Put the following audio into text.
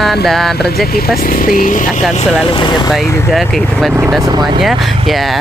Dan rezeki pasti akan selalu menyertai juga kehidupan kita semuanya ya.